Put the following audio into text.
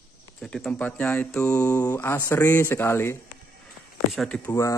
Jadi tempatnya itu asri sekali, bisa dibuat.